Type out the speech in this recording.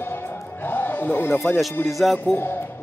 Unafanya shughuli zako.